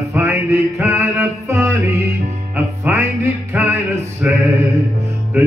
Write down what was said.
Find it kinda funny, I find it kinda sad. The